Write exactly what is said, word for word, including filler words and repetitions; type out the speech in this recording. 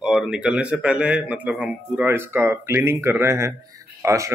और निकलने से पहले मतलब हम पूरा इसका क्लीनिंग कर रहे हैं आश्रम।